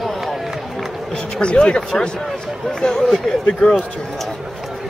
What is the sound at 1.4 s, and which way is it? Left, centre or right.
Speech, left.